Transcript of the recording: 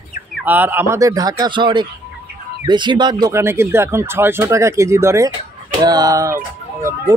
আর আমাদের ঢাকা শহরে বেশিরভাগ দোকানে কিন্তু এখন 600 টাকা কেজি দরে।